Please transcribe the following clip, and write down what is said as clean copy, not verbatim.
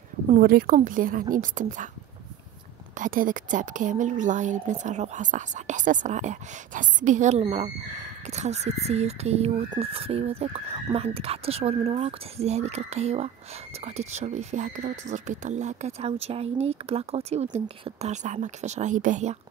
ونوريكم بلي راني مستمتعه بعد هذاك التعب كامل. والله يا البنات الروعة صح صح، إحساس رائع تحس به غير المرأة كي تخلصي تسيقي وتنظفي وذاك وما عندك حتى شغل من وراك، وتهزي هذيك القهوة وتقعدي تشربي فيها كذا وتضربي طلاكه، تعاودي عينيك ب la côté وتدنكي في الدار زعما كيفاش راهي باهيه.